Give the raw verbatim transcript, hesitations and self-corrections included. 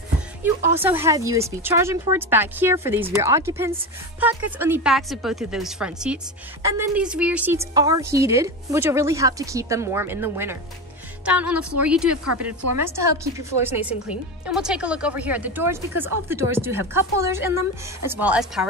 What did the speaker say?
You also have U S B charging ports back here for these rear occupants, pockets on the backs of both of those front seats, and then these rear seats are heated, which will really help to keep them warm in the winter. Down on the floor, you do have carpeted floor mats to help keep your floors nice and clean. And we'll take a look over here at the doors because all of the doors do have cup holders in them, as well as power.